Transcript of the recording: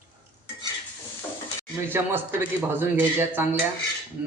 मिरच्या मस्तपैकी भाजून घ्यायच्या चांगल्या.